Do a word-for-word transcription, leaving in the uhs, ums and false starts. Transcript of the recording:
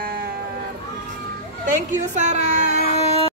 Thank you, Sarah.